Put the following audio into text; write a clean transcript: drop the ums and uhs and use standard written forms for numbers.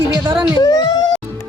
ধরেন।